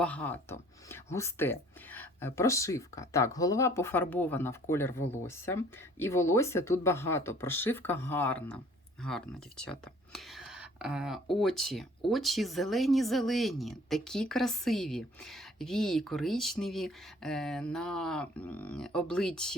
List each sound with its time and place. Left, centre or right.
0.0 s speech: centre